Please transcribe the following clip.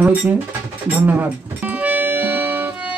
সবাইকে ধন্যবাদ।